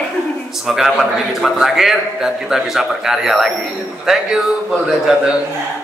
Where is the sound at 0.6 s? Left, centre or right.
Centre.